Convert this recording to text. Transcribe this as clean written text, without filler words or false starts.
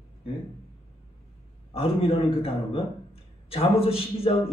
예? 아룸이라는 그 단어가 잠언서 12장.